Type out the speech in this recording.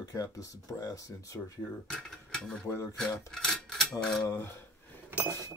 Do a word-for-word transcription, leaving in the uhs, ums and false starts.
Cap. This is brass insert here on the boiler cap. Uh,